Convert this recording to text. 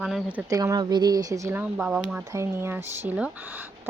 দোকানের ভেতর থেকে আমরা বেরিয়ে এসেছিলাম, বাবা মাথায় নিয়ে আসছিল।